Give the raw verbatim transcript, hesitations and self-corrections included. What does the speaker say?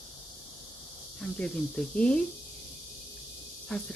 한길긴뜨기, 사슬.